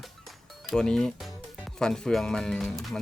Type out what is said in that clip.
ตัวนี้ ฟันเฟืองมัน